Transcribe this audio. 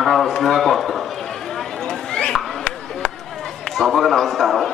మాట్లాడవలసిందిగా కోరుతున్నాం. సభకు నమస్కారం.